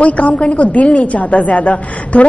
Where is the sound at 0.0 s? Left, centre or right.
Left.